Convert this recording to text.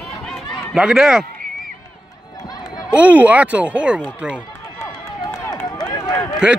Knock it down. Ooh, Otto, horrible throw. Pitch.